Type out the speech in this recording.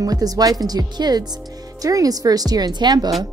With his wife and two kids, during his first year in Tampa,